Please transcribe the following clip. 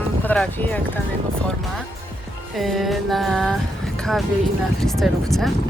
Potrafi, jak tam jego forma na kawie i na freestylówce.